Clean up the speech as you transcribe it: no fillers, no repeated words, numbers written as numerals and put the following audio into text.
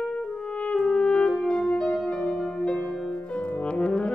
(no speech)